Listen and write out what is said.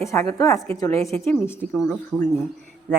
স্বাগত। আজকে চলে এসেছি মিষ্টি কুমড়ো ফুল নিয়ে।